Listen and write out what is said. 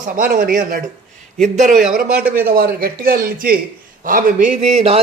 సమానమని అన్నాడు. ఇద్దరు ఎవరి మాట మీద వారు గట్టిగా నిలిచి ఆమె మీది నా.